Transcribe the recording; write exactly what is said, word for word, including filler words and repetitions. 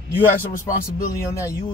You have some responsibility on that. You.